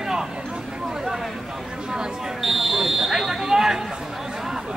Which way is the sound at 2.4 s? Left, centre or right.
Centre.